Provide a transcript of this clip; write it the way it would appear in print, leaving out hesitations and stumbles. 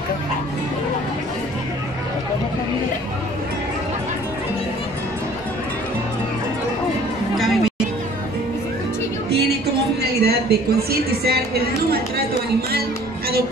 Tiene como finalidad de concientizar el no maltrato animal.